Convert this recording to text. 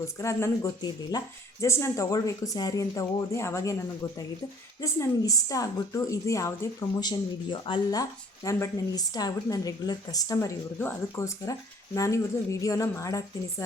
ಅದು ನನಗೆ ಗೊತ್ತಿರಲಿಲ್ಲ. ಜಸ್ಟ್ ನಾನು ತೊಗೊಳ್ಬೇಕು ಸ್ಯಾರಿ ಅಂತ ಹೋದೆ, ಅವಾಗೇ ನನಗೆ ಗೊತ್ತಾಗಿದ್ದು. ಜಸ್ಟ್ ನನಗೆ ಇಷ್ಟ ಆಗ್ಬಿಟ್ಟು, ಇದು ಯಾವುದೇ ಪ್ರಮೋಷನ್ ವೀಡಿಯೋ ಅಲ್ಲ ನಾನು, ಬಟ್ ನನಗೆ ಇಷ್ಟ ಆಗ್ಬಿಟ್ಟು ನಾನು ರೆಗ್ಯುಲರ್ ಕಸ್ಟಮರ್ ಇವ್ರದ್ದು, ಅದಕ್ಕೋಸ್ಕರ ನಾನು ಇವ್ರದ್ದು ವೀಡಿಯೋನ ಮಾಡಾಕ್ತೀನಿ ಸರ್.